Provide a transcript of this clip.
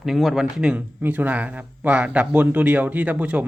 ในงวดวันที่1มิถุนายนนะครับว่าดับบนตัวเดียวที่ท่านผู้ชม